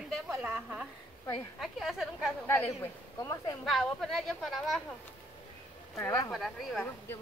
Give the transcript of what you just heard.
Démosla, ajá. Vaya. Aquí va a ser un caso. Dale, pues. ¿Cómo hacemos? Va, voy a poner yo para abajo. Para abajo. Para arriba.